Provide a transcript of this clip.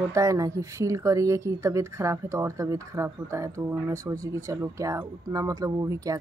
होता है ना कि फील करिए कि तबीयत ख़राब है तो और तबीयत ख़राब होता है। तो मैं सोची कि चलो क्या उतना मतलब वो भी क्या।